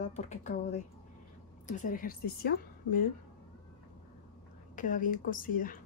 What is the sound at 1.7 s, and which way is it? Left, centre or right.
A woman's voice, left.